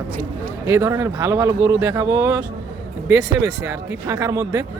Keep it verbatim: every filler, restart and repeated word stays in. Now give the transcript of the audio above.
এই ধরনের ভালো ভালো গরু দেখাবো বেছে বেছে আর কি, ফাঁকার মধ্যে।